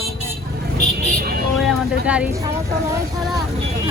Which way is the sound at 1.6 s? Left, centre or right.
Centre.